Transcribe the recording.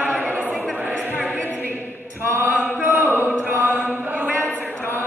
You're going to sing the first part with me. Tongo, tongo. You answer, tongo.